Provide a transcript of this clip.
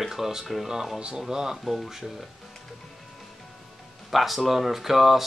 Close group that was. Look at that bullshit. Barcelona, of course.